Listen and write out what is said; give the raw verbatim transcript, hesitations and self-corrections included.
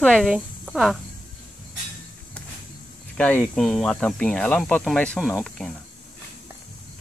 Vai ver. Ó. Fica aí com a tampinha. Ela não pode tomar isso não, pequena.